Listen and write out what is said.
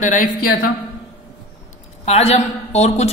Derive किया था। आज हम और कुछ।